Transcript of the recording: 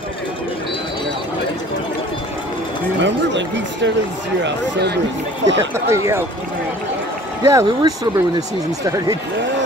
Remember, like we started this year off sober. Yeah. Yeah, we were sober when the season started. Yeah.